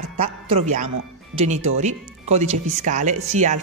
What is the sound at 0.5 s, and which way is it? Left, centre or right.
Speech, centre.